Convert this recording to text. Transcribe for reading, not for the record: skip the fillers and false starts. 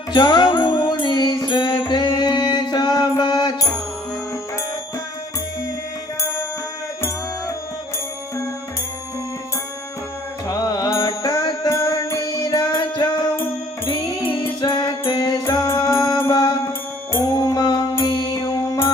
ચૌદિસ તે સબ છાટત નીર ચૌદિસ તે સબ ઉમંગી.